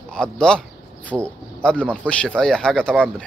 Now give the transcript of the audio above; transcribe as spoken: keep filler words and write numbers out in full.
على الظهر فوق. قبل ما نخش في اي حاجة طبعا.